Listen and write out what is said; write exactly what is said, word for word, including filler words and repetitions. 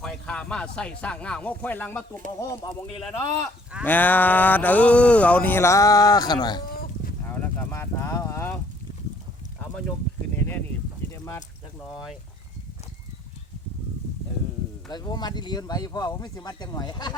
ข่อยขามาใส่สร้างง่างว่าข่อยลังมาตุ่มเอาโฮมเอาหมองนี้แหล้วเนาะ แม่นเออเอานี่ล่ะขะหน่อย เอาแล้วก็มัดเอาเอาเอามายกขึ้นให้แน่นี่สิได้มัดสักหน่อยเออ แล้วบ่มัดอีหลีนไว้พ่อผมไม่สิมัดจังหน่อย